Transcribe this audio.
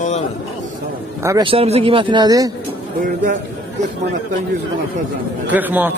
Əbrəşlərimizin qiyməti nədir? Burada 40 manatdan 100 manata can. 40 manat.